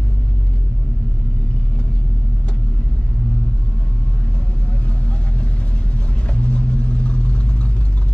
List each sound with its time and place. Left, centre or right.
6.3 s vehicle: left